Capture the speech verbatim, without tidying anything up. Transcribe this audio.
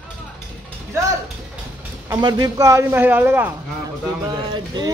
अमरदीप का आज मैसेज डालेगा। हाँ पता मुझे।